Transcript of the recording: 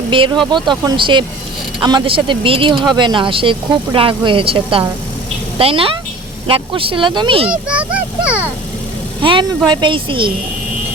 বের হব তখন সে আমাদের সাথে বেরই হবে না, সে খুব রাগ হয়েছে তার, তাই না? রাগ করছিল তুমি? হ্যাঁ, আমি ভয় পেয়েছি।